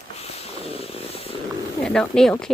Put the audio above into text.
เนี่ยดอกนี้โอเค